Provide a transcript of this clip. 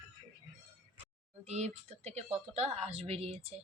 দিয়ে ভিতর থেকে কতটা আঁশ বেরিয়েছে।